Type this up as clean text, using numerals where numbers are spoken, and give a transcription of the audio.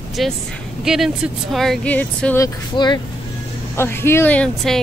Just get into Target to look for a helium tank.